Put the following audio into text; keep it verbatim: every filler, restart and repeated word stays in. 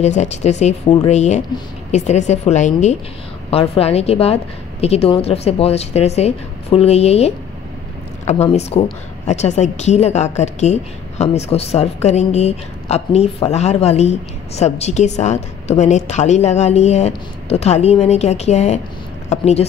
जैसे अच्छी तरह से फूल रही है, इस तरह से फुलाएंगे। और फुलाने के बाद देखिए दोनों तरफ से बहुत अच्छी तरह से फूल गई है ये। अब हम इसको अच्छा सा घी लगा करके हम इसको सर्व करेंगे अपनी फलाहार वाली सब्जी के साथ। तो मैंने थाली लगा ली है। तो थाली में मैंने क्या किया है, अपनी जो।